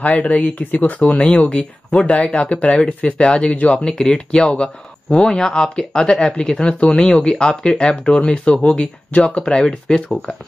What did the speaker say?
Hide रहेगी, किसी को शो नहीं होगी, वो डायरेक्ट आपके प्राइवेट स्पेस पे आ जाएगी जो आपने क्रिएट किया होगा। वो यहाँ आपके अदर एप्लीकेशन में शो नहीं होगी, आपके ऐप ड्रॉअर में शो होगी जो आपका प्राइवेट स्पेस होगा।